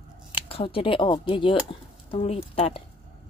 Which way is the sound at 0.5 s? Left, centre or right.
Left.